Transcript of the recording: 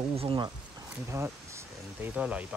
高峰啦！你睇下成地都係泥巴。